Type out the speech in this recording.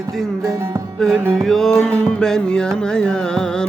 Derdinden ölüyorum ben yana yana.